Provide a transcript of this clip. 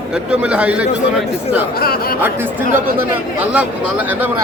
ഏറ്റവും വലിയ ഹൈലൈറ്റ് എന്ന് പറഞ്ഞാൽ ട്വിസ്റ്റാണ്. ആ ട്വിസ്റ്റിന്റെ ഒപ്പം തന്നെ നല്ല നല്ല എന്താ പറയുക.